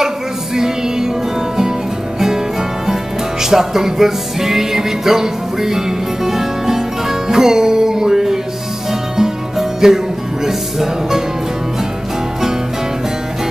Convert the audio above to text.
Vazio, está tão vazio e tão frio como esse teu coração.